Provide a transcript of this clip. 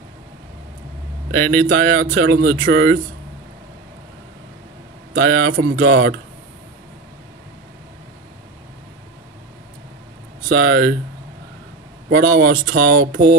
And if they are telling the truth, they are from God. So, what I was told, Paul